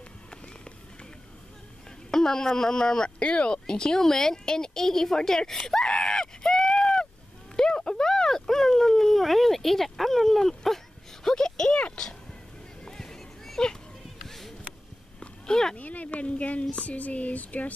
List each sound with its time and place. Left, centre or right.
2.0 s speech: centre
5.9 s screaming: centre
7.5 s a sound: centre
12.8 s horse: centre
14.2 s a sound: centre
15.7 s speech: left